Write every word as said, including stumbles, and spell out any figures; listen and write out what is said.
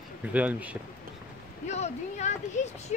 Güzel bir şey. Yo, dünyada hiçbir şey.